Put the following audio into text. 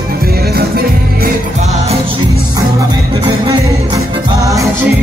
Avere da te, baci solamente per me, baci.